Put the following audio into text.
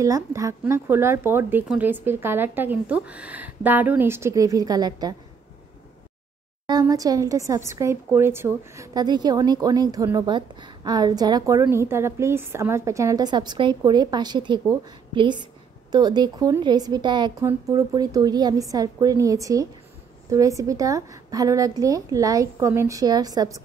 দিলাম। ঢাকনা খোলার পর দেখুন রেসিপির কালারটা কিন্তু দারুণ এসছে, গ্রেভির কালারটা। আমার চ্যানেলটা সাবস্ক্রাইব করেছো তাদেরকে অনেক অনেক ধন্যবাদ, আর যারা করনি তারা প্লিজ আমার চ্যানেলটা সাবস্ক্রাইব করে পাশে থেকো প্লিজ। তো দেখুন রেসিপিটা এখন পুরোপুরি তৈরি, আমি সার্ভ করে নিয়েছি। তো রেসিপিটা ভালো লাগলে like, comment, share, subscribe.